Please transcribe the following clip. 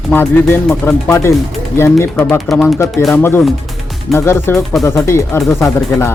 माधवीबेन मकरंद पाटील यांनी प्रभाग क्रमांक 13मधून नगरसेवक पदासाठी अर्ज सादर केला.